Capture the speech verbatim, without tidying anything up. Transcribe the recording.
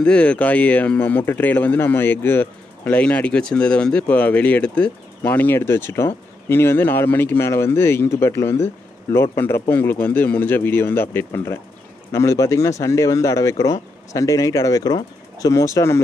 வந்து காய் முட்டை ட்ரேயில் வந்து நம்ம எக்கு லைனாக அடுக்கி வச்சிருந்ததை வந்து இப்போ வெளியே எடுத்து மார்னிங்கே எடுத்து வச்சுட்டோம். இனி வந்து நாலு மணிக்கு மேலே வந்து இன்குபேட்டரில் வந்து லோட் பண்ணுறப்போ உங்களுக்கு வந்து முடிஞ்ச வீடியோ வந்து அப்டேட் பண்ணுறேன். நம்மளுக்கு பார்த்திங்கன்னா சண்டே வந்து அடை வைக்கிறோம், சண்டே நைட் அடை வைக்கிறோம். ஸோ மோஸ்ட்டாக நம்மளுக்கு.